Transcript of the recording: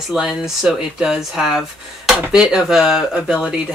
lens, so it does have a bit of a ability to